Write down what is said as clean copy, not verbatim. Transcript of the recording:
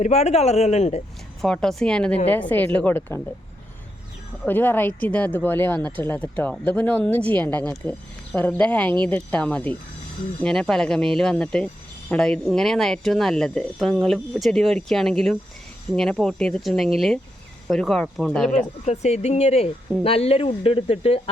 ഒരുപാട് കളറുകളുണ്ട്. ഫോട്ടോസ് ഞാനിതിന്റെ സൈഡിൽ കൊടുക്കുന്നുണ്ട്. ഒരു വെറൈറ്റി ഇത് അതുപോലെ വന്നിട്ടുള്ളത് കേട്ടോ. ഇത് പിന്നെ ഒന്നും ചെയ്യണ്ട നിങ്ങൾക്ക്, വെറുതെ ഹാങ് ചെയ്തിട്ടാൽ മതി. ഇങ്ങനെ പലകമേൽ വന്നിട്ട് എടാ, ഇങ്ങനെയാണ് ഏറ്റവും നല്ലത്. ഇപ്പം നിങ്ങൾ ചെടി മേടിക്കുകയാണെങ്കിലും ഇങ്ങനെ പോട്ട് ചെയ്തിട്ടുണ്ടെങ്കിൽ ഒരു കുഴപ്പമുണ്ടാവില്ല. പ്രസ് ചെയ്തിങ്ങനെ നല്ലൊരു ഉഡെടുത്തിട്ട്.